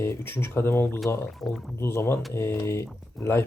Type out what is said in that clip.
Üçüncü kademe olduğu zaman life.